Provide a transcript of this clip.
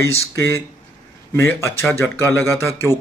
के में अच्छा झटका लगा था, क्योंकि।